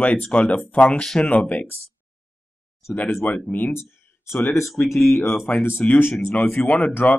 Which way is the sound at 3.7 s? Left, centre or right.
Left.